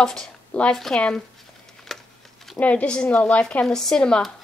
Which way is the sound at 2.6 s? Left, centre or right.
Left.